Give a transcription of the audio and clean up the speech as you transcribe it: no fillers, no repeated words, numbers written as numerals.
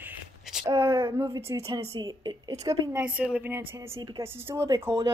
Moving to Tennessee. It's gonna be nicer living in Tennessee because it's a little bit colder.